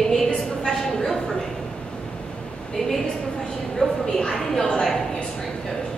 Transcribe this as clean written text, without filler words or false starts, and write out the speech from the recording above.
Made this profession real for me. They made this profession real for me. I didn't know that I could be a strength coach.